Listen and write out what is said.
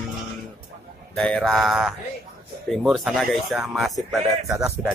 Daerah timur sana guys ya, masih padat saja sudah.